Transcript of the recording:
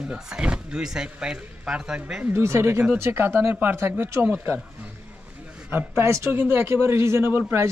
দুই সাইড পার থাকবে, দুই সাইডে কিন্তু হচ্ছে কাতানের পার থাকবে, চমৎকার। আর প্রাইসটাও কিন্তু একেবারে রিজনেবল প্রাইস।